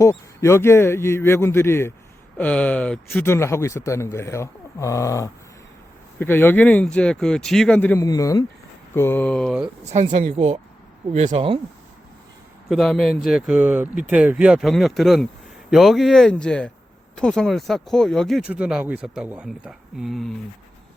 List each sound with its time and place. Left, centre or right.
0.0 s a man's voice: centre
9.9 s speech: right
12.6 s speech: centre